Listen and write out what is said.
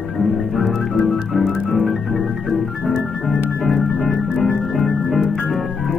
(no speech)